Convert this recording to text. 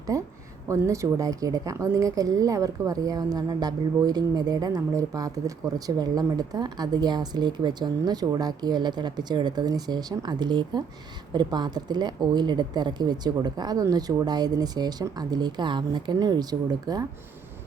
ഒന്ന് ചൂടാക്കിയെടുക്കാം. അത് നിങ്ങൾക്ക് എല്ലാവർക്കും അറിയാവുന്നതാണ് double boiling method. നമ്മളൊരു പാത്രത്തിൽ കുറച്ച് വെള്ളമെടുത്ത് അത് ഗ്യാസിലേക്ക് വെച്ചൊന്ന് ചൂടാക്കിയോ അല്ല തിളപ്പിച്ചോ എടുത്തതിന് ശേഷം അതിലേക്ക് ഒരു പാത്രത്തിൽ ഓയിലെടുത്ത് ഇറക്കി വെച്ച് കൊടുക്കുക. അതൊന്ന് ചൂടായതിന് ശേഷം അതിലേക്ക് ആവണക്കെണ്ണ ഒഴിച്ച് കൊടുക്കുക.